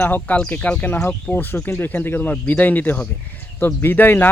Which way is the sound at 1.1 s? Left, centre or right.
Left.